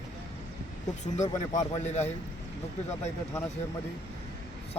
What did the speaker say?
खूप सुंदरपणे पार पडलेली आहे. नुकतीच आता इथं ठाणा शहरमध्ये.